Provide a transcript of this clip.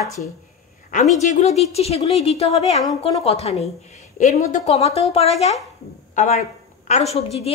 আছে। আমি যেগুলো দিচ্ছি সেগুলোই দিতে হবে এমন কোনো কথা নেই, এর মধ্যে কমাতেও পারা যায়, আবার আরও সবজি দিয়ে।